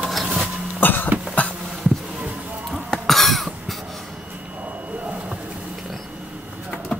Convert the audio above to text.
Okay.